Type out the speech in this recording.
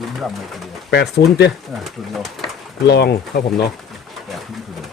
0ร่ำเลยตัวเดียว 80เจ้ เออตัวเดียว ลองครับผมเนาะ 80ตัวเดียว